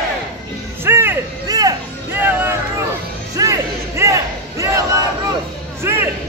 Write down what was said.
Жыве Беларусь! Жыве Беларусь! Жыве!